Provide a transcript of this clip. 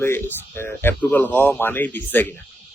Approval হওয়া মানেই visa কিনা।